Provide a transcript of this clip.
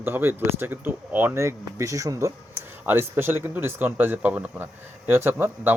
হবে। এই ড্রেসটা কিন্তু অনেক বেশি সুন্দর, আর স্পেশালি কিন্তু ডিসকাউন্ট প্রাইসে পাবেন আপনারা। এটা হচ্ছে আপনার দাম।